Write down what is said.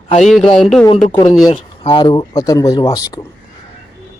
அறிவீர்களா என்று 1 கொரிந்தியர் 6:19 வாசிக்கும்.